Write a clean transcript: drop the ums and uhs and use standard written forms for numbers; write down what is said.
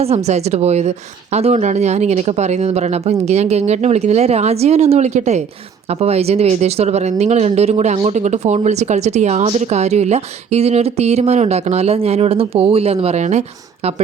സംസാരിച്ചിട്ട് പോയത്, അതുകൊണ്ടാണ് ഞാനിങ്ങനെയൊക്കെ പറയുന്നതെന്ന് പറയുന്നത്. അപ്പോൾ എനിക്ക് ഞാൻ ഗംഗേട്ടനെ വിളിക്കുന്നില്ല, രാജീവനൊന്ന് വിളിക്കട്ടെ. അപ്പോൾ വൈജയന്തി വേദേശത്തോട് പറയുന്നത്, നിങ്ങൾ രണ്ടുപേരും കൂടി അങ്ങോട്ടും ഇങ്ങോട്ടും ഫോൺ വിളിച്ച് കളിച്ചിട്ട് യാതൊരു കാര്യമില്ല, ഇതിനൊരു തീരുമാനം ഉണ്ടാക്കണം, അല്ലാതെ ഞാനിവിടെ നിന്ന് പോവില്ല എന്ന് പറയണേ.